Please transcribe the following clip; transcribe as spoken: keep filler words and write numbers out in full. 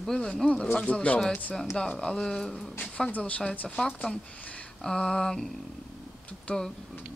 Били, ну, але факт Роздупляли. залишається, да, але факт залишається фактом. А, тобто.